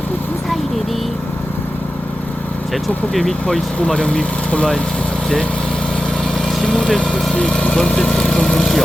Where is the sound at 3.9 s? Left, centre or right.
Left.